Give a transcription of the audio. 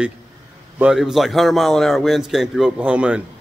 But it was like 100 mile an hour winds came through Oklahoma and